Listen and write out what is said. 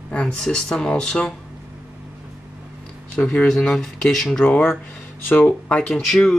And system also. So here is the notification drawer. So I can choose.